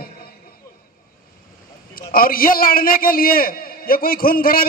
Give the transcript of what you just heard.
और ये लड़ने के लिए ये कोई खून खराबे।